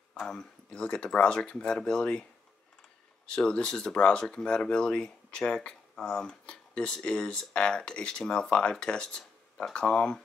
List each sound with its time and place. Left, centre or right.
0.2 s speech: centre
3.3 s speech: centre